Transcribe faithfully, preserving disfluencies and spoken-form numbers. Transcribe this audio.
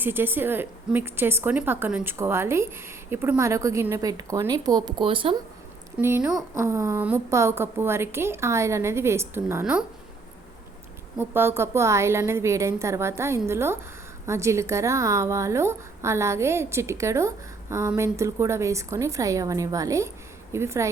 చేసి మిక్స్ చేసుకొని పక్కన ఉంచుకోవాలి. ఇప్పుడు మరొక గిన్నె పెట్టుకొని పోపు కోసం నేను ముప్పావు కప్పు వరకు ఆయిల్ అనేది వేస్తున్నాను. ముప్పావు కప్పు ఆయిల్ అనేది వేడైన తర్వాత ఇందులో జీలకర్ర, ఆవాలు, అలాగే చిటికెడు మెంతులు కూడా వేసుకొని ఫ్రై అవ్వనివ్వాలి. ఇవి ఫ్రై.